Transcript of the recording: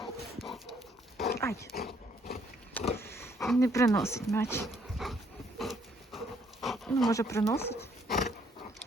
Ай. Він не приносить м'яч. Ну, може, приносить.